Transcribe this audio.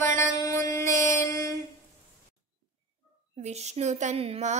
വണങ്ങുന്നേൻ. Vishnu തന്മാ.